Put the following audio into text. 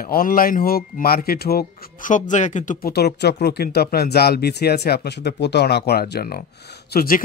Online হোক, market হোক, সব জায়গায় কিন্তু প্রতারক চক্র কিন্তু আপনার জাল বিছিয়ে আছে আপনার সাথে প্রতারণা করার জন্য। সো যেখানে